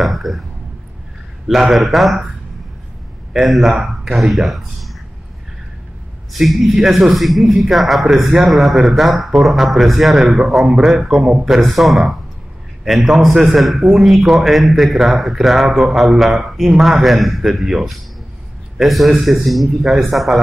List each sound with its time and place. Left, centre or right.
0.0 s speech: centre
1.5 s a man's voice: centre
3.3 s a man's voice: centre
6.3 s a man's voice: centre